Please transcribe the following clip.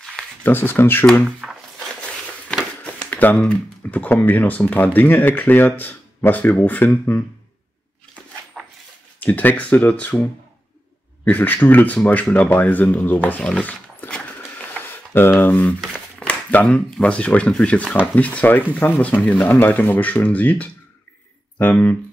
Das ist ganz schön. Dann bekommen wir hier noch so ein paar Dinge erklärt, was wir wo finden. Die Texte dazu, wie viele Stühle zum Beispiel dabei sind und sowas alles. Dann, was ich euch natürlich jetzt gerade nicht zeigen kann, was man hier in der Anleitung aber schön sieht.